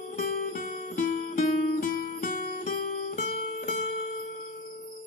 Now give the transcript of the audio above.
(no speech)